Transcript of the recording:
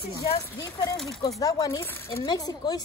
It's just different because that one is in Mexico.